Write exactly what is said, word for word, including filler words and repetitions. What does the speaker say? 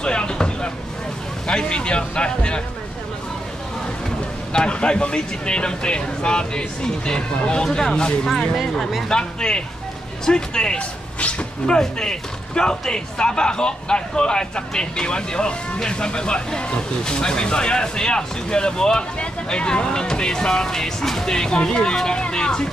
最后两手来，来提掉，来，提来，来，莫讲你一块、两块、三块、四块、五块、六块、七块、八块、九块、三百块，来过来十块，卖完就好，十片三百块。来，白纸也细啊，收起来就无啊。来，两块、三块、四块、五块、六块、七。